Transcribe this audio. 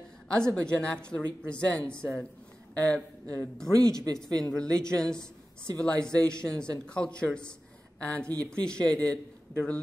Azerbaijan actually represents a bridge between religions, civilizations, and cultures, and he appreciated the